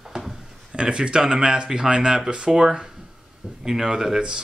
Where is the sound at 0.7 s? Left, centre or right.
Right.